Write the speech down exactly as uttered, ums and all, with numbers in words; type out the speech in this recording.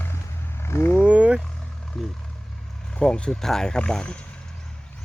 โอ้ย นี่ ของสุดท้ายครับบาด